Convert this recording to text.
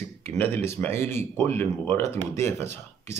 النادي الإسماعيلي كل المباريات الودية فازها، كسب.